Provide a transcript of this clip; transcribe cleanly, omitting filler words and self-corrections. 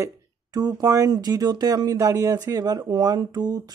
2.0-তে আমি দাঁড়িয়ে আছি। এবার 1 2।